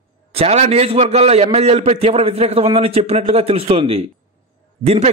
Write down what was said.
చాలా నియోజకవర్గాల్లో ఎమ్మెల్యేలపై తీవ్ర వ్యతిరేకత ఉందని చెప్పినట్లుగా తెలుస్తోంది. దీనిపై